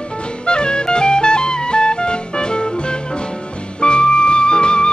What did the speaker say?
(no speech)